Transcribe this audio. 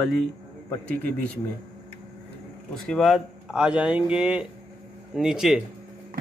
वाली पट्टी के बीच में। उसके बाद आ जाएंगे नीचे।